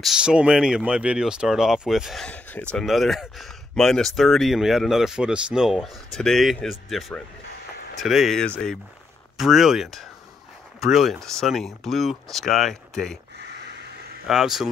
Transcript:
So many of my videos start off with, it's another minus 30 and we had another foot of snow. Today is different. Today is a brilliant, brilliant sunny blue sky day. Absolutely.